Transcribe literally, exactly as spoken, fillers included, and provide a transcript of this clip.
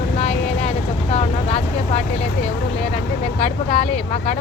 ఉన్నాయి అని ఆయన చెప్తా ఉన్నారు. రాజకీయ పార్టీలు అయితే ఎవరూ లేరండి. మేము కడుపు గాలి మా కడుపు.